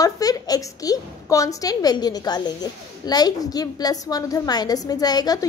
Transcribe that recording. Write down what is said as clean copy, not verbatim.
और फिर x की कांस्टेंट वैल्यू निकालेंगे। लाइक ये +1 उधर माइनस में जाएगा तो।